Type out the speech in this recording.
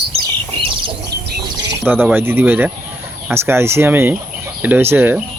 দাদা ভাই দিদি ভাইরা, আজকে আইছি আমি, এটা হচ্ছে।